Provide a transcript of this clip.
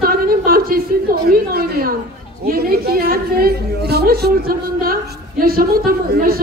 Hastanenin bahçesinde oyun oynayan, yemek yiyen ve savaş ortamında yaşama.